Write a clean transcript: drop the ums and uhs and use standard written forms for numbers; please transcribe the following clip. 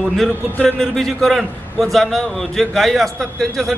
कुत्रे निर्बीजीकरण व जे गायी असतात त्यांच्यासाठी.